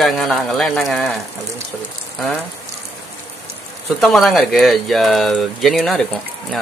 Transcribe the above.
நாங்கெல்லாம் என்னங்க அப்படின்னு சொல்லி. சுத்தமாக தாங்க இருக்குது, ஜென்யூனாக இருக்கும்.